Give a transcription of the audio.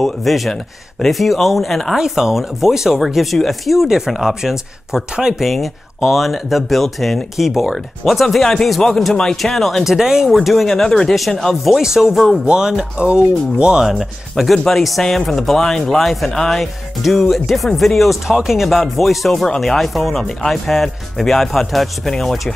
Vision. But if you own an iPhone, VoiceOver gives you a few different options for typing on the built-in keyboard. What's up, VIPs? Welcome to my channel, and today we're doing another edition of VoiceOver 101. My good buddy Sam from The Blind Life and I do different videos talking about VoiceOver on the iPhone, on the iPad, maybe iPod Touch, depending on what you